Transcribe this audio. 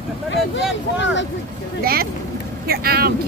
But it did work. That's here. I'll